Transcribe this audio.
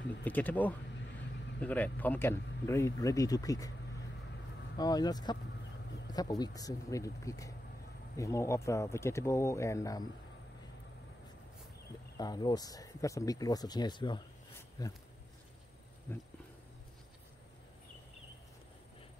Vegetable. Look at that, pumpkin ready to pick. Oh, in a couple of weeks, ready to pick. More of vegetable and rose. You got some big roses here as well. Yeah.